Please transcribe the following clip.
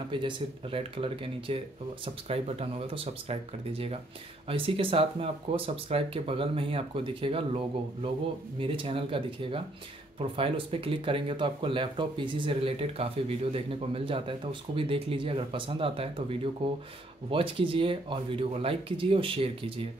पे जैसे red colour के नीचे सब्सक्राइब बटन होगा तो सब्सक्राइब कर दीजिएगा। और इसी के साथ में आपको सब्सक्राइब के बगल में ही आपको दिखेगा लोगो, लोगो मेरे चैनल का दिखेगा, प्रोफाइल, उस पर क्लिक करेंगे तो आपको लैपटॉप पीसी से रिलेटेड काफ़ी वीडियो देखने को मिल जाता है, तो उसको भी देख लीजिए। अगर पसंद आता है तो वीडियो को वॉच कीजिए और वीडियो को लाइक कीजिए और शेयर कीजिए।